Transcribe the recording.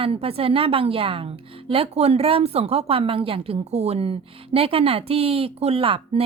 เผชิญหน้าบางอย่าง และคุณเริ่มส่งข้อความบางอย่างถึงคุณ ในขณะที่คุณหลับใน